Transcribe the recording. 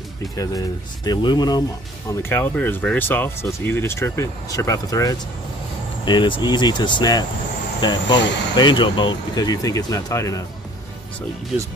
because the aluminum on the caliper is very soft, so it's easy to strip out the threads, and it's easy to snap that bolt, banjo bolt, because you think it's not tight enough. So you just